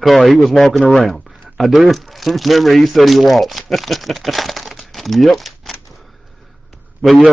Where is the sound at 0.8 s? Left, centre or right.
Centre.